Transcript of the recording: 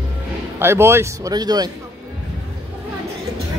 Hi boys, what are you doing?